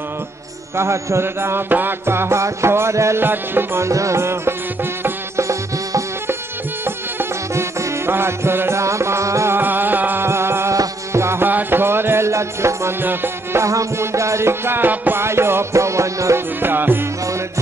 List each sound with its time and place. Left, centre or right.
0.7 s music: right
3.9 s music: right
8.1 s music: right
9.6 s music: right
11.4 s music: right
13.0 s music: right
13.7 s music: right
16.6 s music: right